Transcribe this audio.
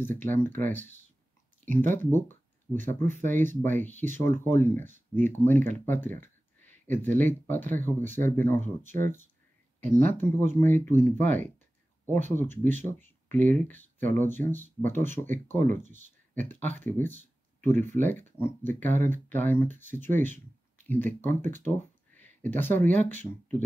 The Climate Crisis. In that book, with a preface by His All Holiness, the Ecumenical Patriarch, and the late Patriarch of the Serbian Orthodox Church, an attempt was made to invite Orthodox bishops, clerics, theologians, but also ecologists and activists to reflect on the current climate situation in the context of and as a reaction to the